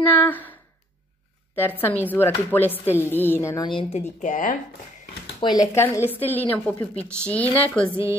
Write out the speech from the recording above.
Terza misura, tipo le stelline, no? Niente di che. Poi le stelline un po' più piccine, così.